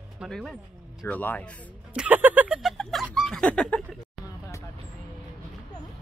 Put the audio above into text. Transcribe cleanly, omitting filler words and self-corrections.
What do we win? Your life.